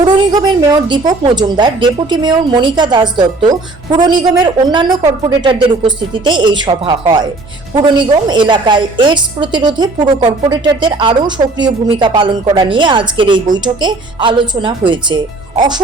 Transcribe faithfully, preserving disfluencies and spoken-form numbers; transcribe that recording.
পুর নিগমের mayor Dipak Majumdar, deputy mayor Monika Das Dutta, পুর নিগমের অন্যান্য কর্পোরেটরদের উপস্থিতিতে এই সভা হয়। পুর নিগম এলাকায় এইডস প্রতিরোধে পুর কর্পোরেটরদের আরও সক্রিয় ভূমিকা পালন করা নিয়ে আজকের এই বৈঠকে আলোচনা হয়েছে।